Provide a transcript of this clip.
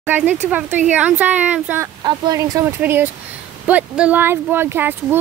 Guys, Nick253 here. I'm sorry I'm not uploading so much videos, but the live broadcast will